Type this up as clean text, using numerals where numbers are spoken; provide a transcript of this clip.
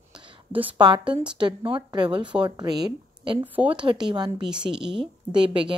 The Spartans did not travel for trade. In 431 BCE, they began